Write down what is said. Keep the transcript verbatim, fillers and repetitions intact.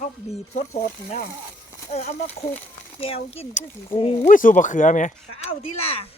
เขาบีบสดๆเนาะเออเอามาคลุกแจวกินคือสิแซ่บ อุ้ยสูบบักเขือไหม ก็เอาทีล่ะ